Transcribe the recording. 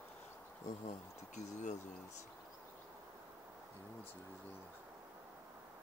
Ага, таки завязывается. И вот завязалось.